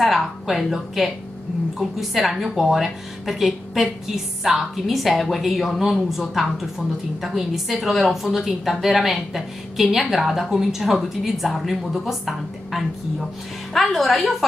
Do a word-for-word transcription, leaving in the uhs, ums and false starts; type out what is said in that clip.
Sarà quello che conquisterà il mio cuore, perché per chi sa, chi mi segue, che io non uso tanto il fondotinta, quindi se troverò un fondotinta veramente che mi aggrada comincerò ad utilizzarlo in modo costante anch'io. Allora, io ho